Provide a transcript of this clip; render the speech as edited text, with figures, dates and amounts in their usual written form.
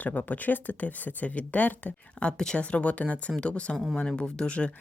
Треба почистити, все це віддерти. А під час роботи над цим тубусом у мене був дуже